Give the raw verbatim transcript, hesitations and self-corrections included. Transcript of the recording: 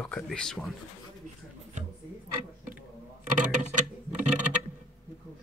Look at this one. Where is it?